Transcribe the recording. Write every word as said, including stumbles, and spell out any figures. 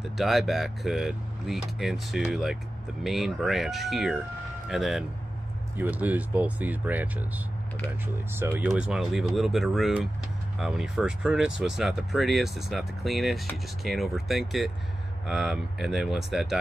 The dieback could leak into like the main branch here, and then you would lose both these branches eventually. So you always want to leave a little bit of room uh, when you first prune it, so it's not the prettiest, it's not the cleanest, you just can't overthink it. Um, and then once that